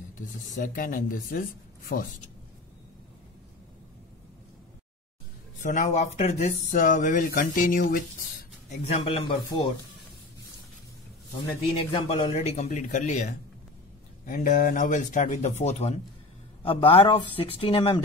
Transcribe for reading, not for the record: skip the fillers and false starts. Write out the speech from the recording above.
This is second and this is first. So now after this we will continue with example number 4. हमने तीन example already complete कर लिया है and now we'll start with the fourth one. A bar of 16 mm.